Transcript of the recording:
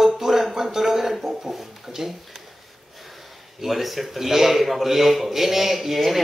Postura en cuanto a lo que era el punk, ¿cachai? Igual es cierto que la weá prima por el ojo. Y N.